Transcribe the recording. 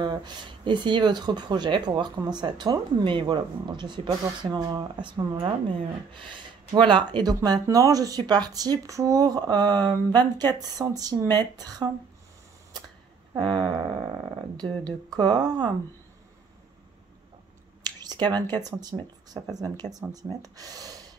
essayer votre projet pour voir comment ça tombe. Mais voilà, bon, moi, je ne sais pas forcément à ce moment-là, mais voilà. Et donc maintenant, je suis partie pour 24 centimètres de corps. Jusqu'à 24 centimètres, faut que ça fasse 24 centimètres.